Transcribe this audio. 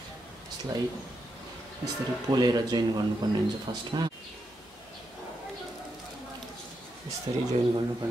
यसलाई यसरी पोलेर जोइन गर्नुपर्ने हुन्छ। फर्स्टमा यसरी जोइन गर्नुपर्ने।